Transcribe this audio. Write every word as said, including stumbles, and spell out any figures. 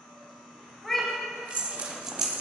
Break.